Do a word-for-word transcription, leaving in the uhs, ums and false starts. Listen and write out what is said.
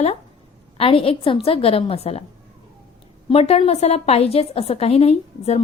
आणि एक चमचा गरम मसाला. मटण मसाला पाहिजेच असं काही नाही. जर.